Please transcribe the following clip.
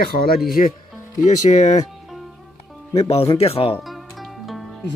好了，这些有些没保存的好。